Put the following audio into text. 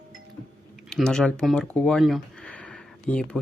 На жаль, по маркуванню і по